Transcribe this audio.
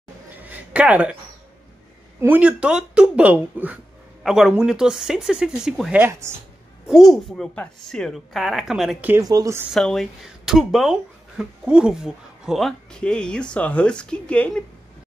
Cara, monitor tubão. Agora, o monitor 165 Hz, curvo, meu parceiro. Caraca, mano, que evolução, hein? Tubão, curvo. Ó, que isso, ó, Husky Game.